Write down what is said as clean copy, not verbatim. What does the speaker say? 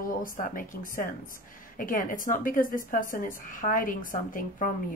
Will all start making sense. Again, it's not because this person is hiding something from you.